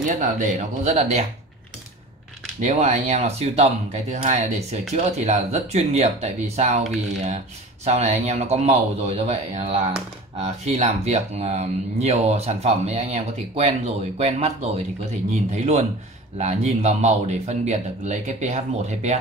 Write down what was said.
Nhất là để nó cũng rất là đẹp nếu mà anh em là sưu tầm. Cái thứ hai là để sửa chữa thì là rất chuyên nghiệp. Tại vì sao? Vì sau này anh em nó có màu rồi, do vậy là khi làm việc nhiều sản phẩm ấy, anh em có thể quen rồi, quen mắt rồi thì có thể nhìn thấy luôn, là nhìn vào màu để phân biệt được lấy cái pH 1 hay pH.